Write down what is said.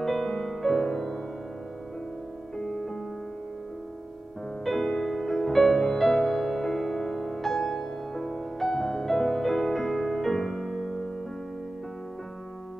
(no speech)